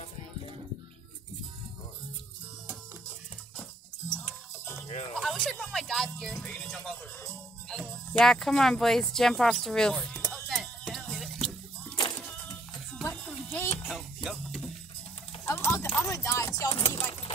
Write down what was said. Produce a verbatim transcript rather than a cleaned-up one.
Yeah. I wish I brought my dive gear. Are you gonna jump off the roof? Yeah, come on, boys. Jump off the roof. Oh, bet. It's wet from Jake. No, yep. I'm, I'll, I'm gonna dive, so y'all see if I can.